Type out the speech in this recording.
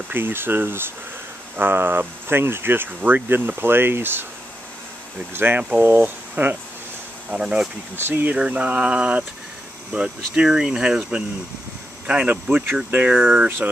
Pieces, things just rigged into place. Example, I don't know if you can see it or not, but the steering has been kind of butchered there, so.